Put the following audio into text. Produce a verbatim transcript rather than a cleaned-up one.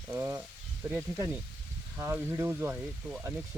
अ, तर या ठिकाणी हा व्हिडिओ जो आहे तो अनेक.